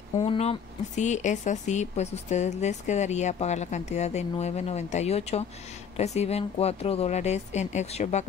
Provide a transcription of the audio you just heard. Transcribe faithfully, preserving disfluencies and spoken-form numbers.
uno. Si es así, pues ustedes les quedaría pagar la cantidad de nueve noventa y ocho. Reciben cuatro dólares en extra buck.